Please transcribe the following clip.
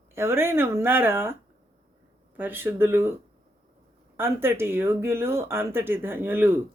ఎవరైనా ఉన్నారా? పరిశుద్ధులు, అంతటి యోగ్యులు, అంతటి ధన్యులు.